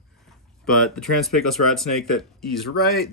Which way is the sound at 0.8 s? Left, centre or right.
Centre.